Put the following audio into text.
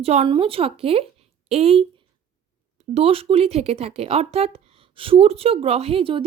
জন্মছকে এই দোষগুলি থেকে থাকে, অর্থাৎ সূর্য গ্রহে যদি।